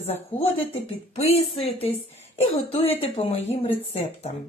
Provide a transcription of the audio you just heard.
Заходите, підписуєтесь і готуєте по моїм рецептам.